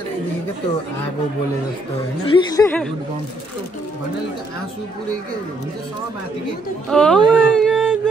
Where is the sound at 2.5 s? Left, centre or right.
Centre.